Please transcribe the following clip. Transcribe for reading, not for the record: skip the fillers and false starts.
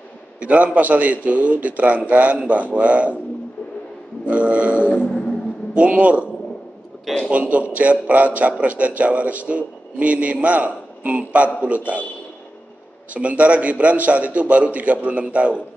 Di dalam pasal itu diterangkan bahwa umur untuk capres dan cawapres itu minimal 40 tahun. Sementara Gibran saat itu baru 36 tahun.